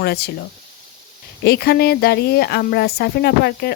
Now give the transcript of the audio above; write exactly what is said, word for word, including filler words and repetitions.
ছিল। এখানে দাঁড়িয়ে আমরা সাফিনা পার্কের।